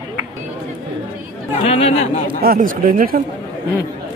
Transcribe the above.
తీసుకుంటా ఇంజక్షన్.